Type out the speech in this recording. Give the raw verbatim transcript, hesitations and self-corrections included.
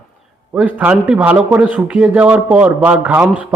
ওই স্থানটি ভালো করে শুকিয়ে যাওয়ার পর বা ঘাম।